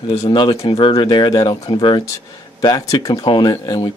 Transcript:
There's another converter there that'll convert back to component, and we